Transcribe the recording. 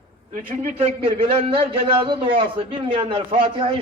Üçüncü tekbir bilenler cenaze duası, bilmeyenler Fatiha-i.